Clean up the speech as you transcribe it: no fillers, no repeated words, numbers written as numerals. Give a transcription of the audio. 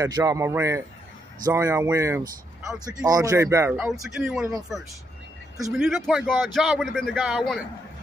Ja Morant, Zion Williams, RJ Barrett. I would have took any one of them first. Because we needed a point guard. Ja would have been the guy I wanted.